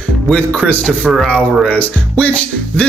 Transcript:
with Christopher Alvarez, which this